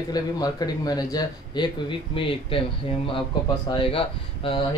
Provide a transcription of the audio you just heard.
के लिए भी मार्केटिंग मैनेजर एक वीक में एक टाइम हम आपको पास आएगा।